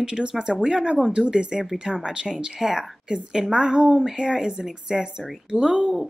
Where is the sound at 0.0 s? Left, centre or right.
Right.